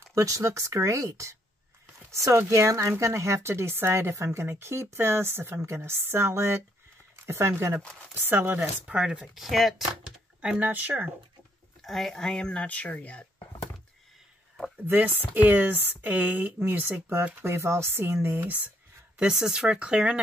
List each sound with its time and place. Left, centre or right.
0.1 s speech: right
2.0 s speech: right
8.3 s speech: right
8.8 s speech: centre
9.3 s speech: centre
10.6 s speech: right
11.8 s speech: centre; by 13.2 s left
14.9 s speech: right
17.4 s speech: right
18.4 s speech: right
19.1 s speech: centre